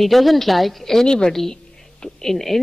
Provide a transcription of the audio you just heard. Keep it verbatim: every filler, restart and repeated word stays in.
He doesn't like anybody to, in any.